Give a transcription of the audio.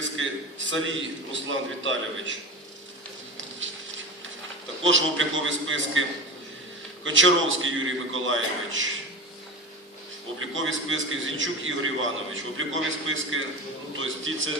Салій Руслан Віталійович. Також в облікові списки. Кочаровський Юрій Миколайович. В облікові списки Зінчук Ігор Іванович. В облікові списки, ну, тобто ті це.